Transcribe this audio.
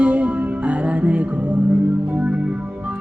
알아내고.